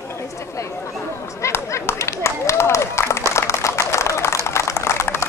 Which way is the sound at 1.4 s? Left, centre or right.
Left.